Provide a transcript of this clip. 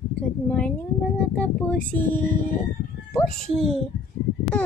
Good morning, mga kapusi! Pusi!